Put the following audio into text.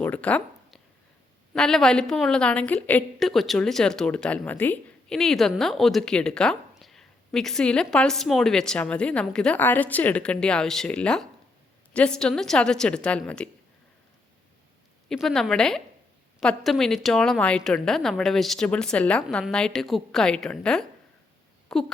കൊടുക്കാം. നല്ല വലിപ്പമുള്ളതാണെങ്കിൽ 8 കൊച്ചുള്ളി ചേർത്ത് കൊടുത്താൽ മതി. ഇനി ഇതൊന്ന് ഒതുക്കിയെടുക്കാം. മിക്സിയിൽ പൾസ് മോഡ് വെച്ചാൽ മതി. നമുക്കിത് അരച്ച് എടുക്കേണ്ട ആവശ്യമില്ല. ജസ്റ്റ് ഒന്ന് ചതച്ചെടുത്താൽ മതി. ഇപ്പം നമ്മുടെ 10 മിനിറ്റോളമായിട്ടുണ്ട്. നമ്മുടെ വെജിറ്റബിൾസ് എല്ലാം നന്നായിട്ട് കുക്കായിട്ടുണ്ട്. കുക്ക്.